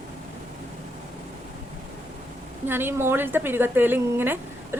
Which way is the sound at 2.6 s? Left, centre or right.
Centre.